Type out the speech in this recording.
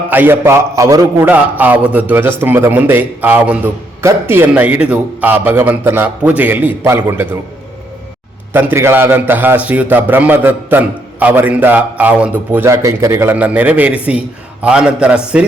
ಅಯ್ಯಪ್ಪ ಅವರು ಕೂಡ ಆ ಒಂದು ಧ್ವಜಸ್ತಂಭದ ಮುಂದೆ ಆ ಒಂದು ಕತ್ತಿಯನ್ನು ಹಿಡಿದು ಆ ಭಗವಂತನ ಪೂಜೆಯಲ್ಲಿ ಪಾಲ್ಗೊಂಡರು. ತಂತ್ರಿಗಳಾದಂತಹ ಶ್ರೀಯುತ ಬ್ರಹ್ಮದತ್ತನ್ ಅವರಿಂದ ಆ ಒಂದು ಪೂಜಾ ಕೈಂಕರ್ಯಗಳನ್ನು ನೆರವೇರಿಸಿ ಆನಂತರ ಸಿರಿ.